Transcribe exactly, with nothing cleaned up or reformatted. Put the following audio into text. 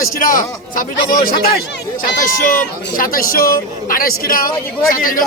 কিরা ছাব্বিশ ডবল সাতাশ, সাতাশশো, সাতাশশো আঠাশ কিরা সাতাশ।